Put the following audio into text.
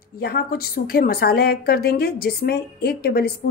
यहाँ कुछ सूखे मसाले ऐड कर देंगे, जिसमें 1 टेबलस्पून।